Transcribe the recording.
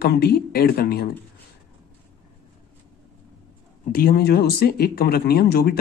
कम D add करनी है हमें, डी हमें जो है उससे एक कम रखनी है, हम जो भी।